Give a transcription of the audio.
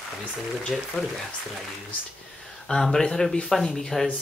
obviously legit photographs that I used. But I thought it would be funny because